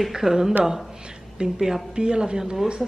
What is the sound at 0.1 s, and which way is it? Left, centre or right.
Speech, centre.